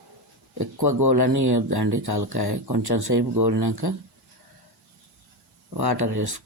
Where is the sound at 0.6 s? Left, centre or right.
Right.